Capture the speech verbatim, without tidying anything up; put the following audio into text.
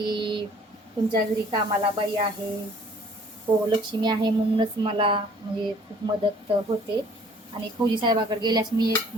की तुमच्या घरी कामाला बाई आहे. हो, लक्ष्मी आहे म्हणूनच मला म्हणजे खूप मदत होते. आणि फौजी साहेबाकडे गेल्यास मी एक.